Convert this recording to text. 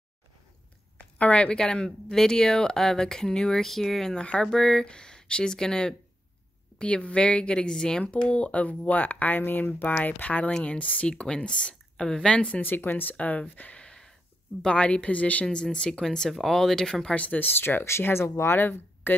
All right, we got a video of a canoer here in the harbor. She's gonna be a very good example of what I mean by paddling in sequence of events and sequence of body positions and sequence of all the different parts of the stroke. She has a lot of